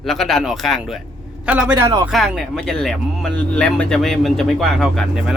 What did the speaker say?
แล้วก็ดันออกข้างด้วย ถ้าเราไม่ดันออกข้างเนี่ยมันจะแหลมมันแหลมมันจะไม่กว้างเท่ากันใช่ไหม